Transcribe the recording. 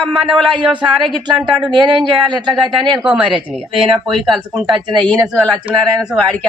అమ్మ అయ్యో సారే గిట్లా అంటాడు, నేనేం చేయాలి ఎట్లాగైతే అని అనుకో మరి వచ్చిన. పోయినా పోయి కలుసుకుంటా వచ్చిన ఈయన లక్ష్మీనారాయణ వాడికి.